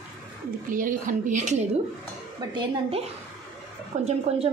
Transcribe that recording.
ఇది క్లియర్గా కనిపించట్లేదు, బట్ ఏంటంటే కొంచెం కొంచెం.